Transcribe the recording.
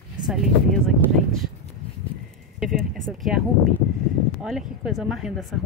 Essa lindeza aqui, gente. Essa aqui é a Rubi. Olha que coisa mais linda essa.